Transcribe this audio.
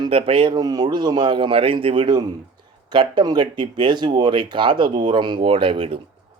என்ற பெயரும் முழுதுமாக மறைந்துவிடும். கட்டம் கட்டி பேசுவோரை காத தூரம் ஓடவிடும்.